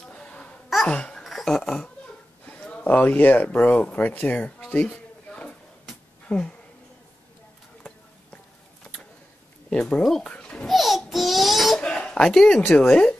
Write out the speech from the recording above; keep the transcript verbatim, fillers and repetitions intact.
Uh, uh-uh. Oh, yeah, it broke right there. See? Hmm. It broke. I didn't do it.